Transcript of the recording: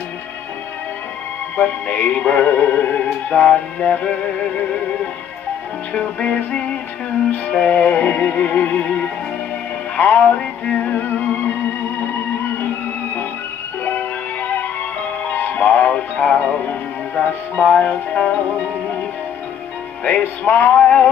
But neighbors are never too busy to say howdy do. Small towns are smile towns, they smile.